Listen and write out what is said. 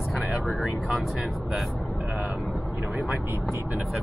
Kind of evergreen content that, you know, it might be deep into